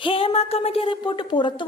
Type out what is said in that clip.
Hema committee report പുറത്തു.